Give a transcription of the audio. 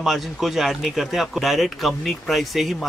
Margin कुछ add नहीं करते, आपको direct company price से ही।